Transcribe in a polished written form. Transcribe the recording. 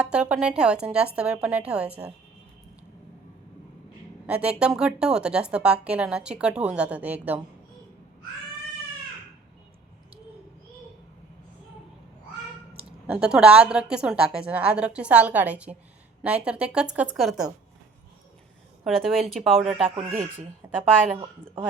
पातळ पण नाही ठेवायचं आणि जास्त वेळ पण नाही ठेवायचं, नाही ते एकदम घट्ट होतं. जास्त पाक केला ना चिकट होऊन जातं ते एकदम. नंतर थोडं अद्रक किसून टाकायचं ना, अद्रकची साल काढायची, नाहीतर ते कचकच करतं. थोडं आता वेलची पावडर टाकून घ्यायची. आता पाहायला.